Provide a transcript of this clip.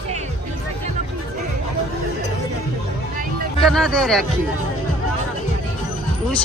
करना दे रखी।